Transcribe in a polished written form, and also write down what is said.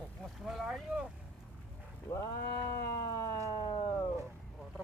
Mas malayo. Wow!